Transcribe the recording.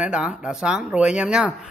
Đã sáng rồi anh em nhá.